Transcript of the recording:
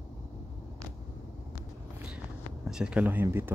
Así es que los invito.